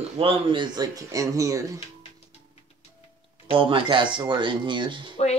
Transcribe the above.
Rome is like in here. All my cats were in here. Wait.